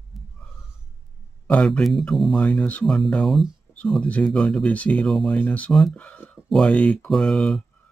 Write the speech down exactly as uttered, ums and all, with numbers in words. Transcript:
I'll bring to minus one down. So this is going to be zero minus one, y equal.